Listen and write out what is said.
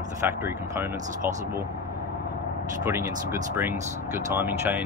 The factory components as possible. Just putting in some good springs, good timing chain.